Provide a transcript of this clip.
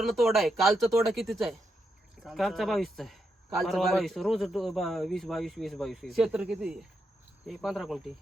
तोडा आहे. कालचा तोडा कितीचा आहे? कालचा 22चा आहे. परवा कालचा 22. 22, रोज 20 22 20 22 20. क्षेत्र किती आहे? हे 15 गुंठे.